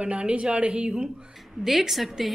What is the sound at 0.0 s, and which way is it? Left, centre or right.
Speech, right.